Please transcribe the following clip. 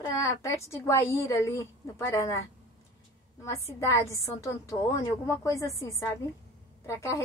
Perto de Guaíra ali, no Paraná. Numa cidade, Santo Antônio, alguma coisa assim, sabe? Para carregar.